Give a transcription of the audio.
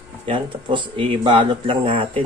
Yan, tapos ibalot lang natin.